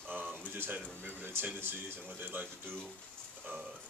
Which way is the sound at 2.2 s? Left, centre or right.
Right.